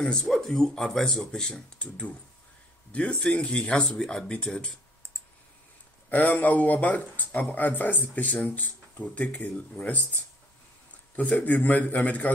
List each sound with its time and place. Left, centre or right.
0.0 s speech: centre
6.0 s speech: left